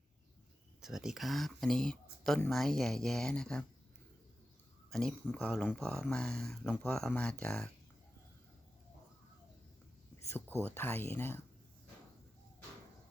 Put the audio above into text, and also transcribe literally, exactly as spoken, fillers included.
สวัสดีครับ อันนี้ต้นไม้แย่แย้นะครับ อันนี้ผมขอหลวงพ่อมา หลวงพ่อเอามาจาก สุโขทัยนะ